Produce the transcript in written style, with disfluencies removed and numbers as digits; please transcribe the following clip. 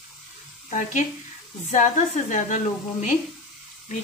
ताकि ज़्यादा से ज़्यादा लोगों में।